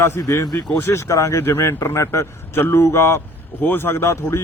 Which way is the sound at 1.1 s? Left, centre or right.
Left.